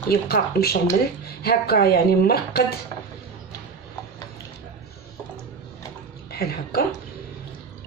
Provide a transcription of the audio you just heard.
يبقى مشرمل هكا، يعني مرقد بحال هكا.